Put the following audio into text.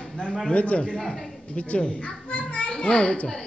ಬಿಚ್ಚು ಬಿಚ್ಚು, ಹಾಂ ಬಿಚ್ಚು.